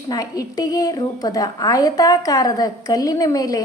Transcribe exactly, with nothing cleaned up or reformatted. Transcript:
ಇಟ್ಟಿಗೆ ರೂಪದ ಆಯತಾಕಾರದ ಕಲ್ಲಿನ ಮೇಲೆ.